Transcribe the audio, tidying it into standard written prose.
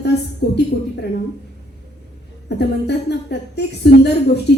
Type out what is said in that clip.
कोटी कोटी प्रणाम. आता म्हणतात ना, प्रत्येक सुंदर गोष्टी.